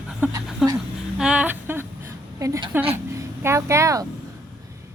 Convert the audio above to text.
เป็นอะไรแก้วแก้ว